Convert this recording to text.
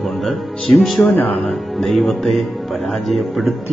കൊണ്ട് ശിംശോനാണ് ദൈവത്തെ പരാജയപ്പെടുത്തി.